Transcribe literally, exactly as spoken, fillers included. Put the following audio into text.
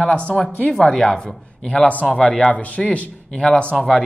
Relação a que variável? Em relação à variável x? Em relação à variável